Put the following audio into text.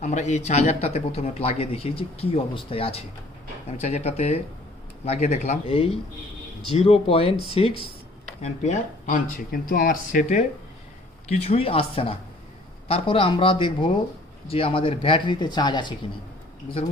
আমরা এই চার্জারটাতে প্রথমে লাগিয়ে দেখি যে কি অবস্থায় আছে। আমি চার্জারটাতে লাগিয়ে দেখলাম এই 0.6 অ্যাম্পিয়ার আনছে, কিন্তু আমার সেটে কিছুই আসছে না। তারপরে আমরা দেখব যে আমাদের ব্যাটারিতে চার্জ আছে কিনা। বুঝতে।